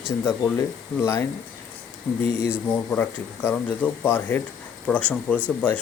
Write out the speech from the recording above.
চিন্তা করলে line B is more productive, কারণ যেহেতু per head production পড়েছে 22।